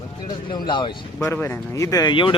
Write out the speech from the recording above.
तिकडंच नेऊन लावायची. बरोबर आहे ना, इथं एवढं.